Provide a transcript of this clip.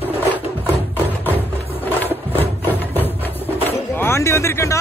Aunty வந்திருக்கேன்டா.